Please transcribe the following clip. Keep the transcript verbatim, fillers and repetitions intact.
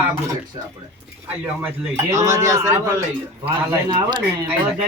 Complete છે આપણે. આ લ્યો, આમાંથી લઈ લો. આમાંથી આ શરીફળ લઈ લો. ભાત જેના આવે ને બધા.